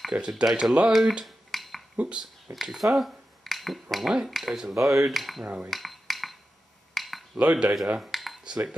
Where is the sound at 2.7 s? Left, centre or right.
Centre.